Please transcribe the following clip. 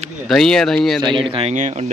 दही है, दही है, दही है। खाएंगे और।